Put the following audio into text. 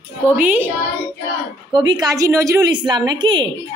কবি কবি কাজী নজরুল ইসলাম নাকি?